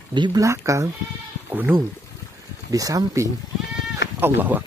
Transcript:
Di belakang gunung, di samping Allah.